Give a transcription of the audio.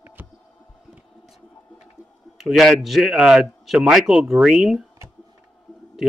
We got JaMychal Green. The